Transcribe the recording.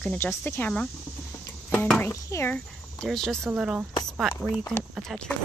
You can adjust the camera, and right here there's just a little spot where you can attach your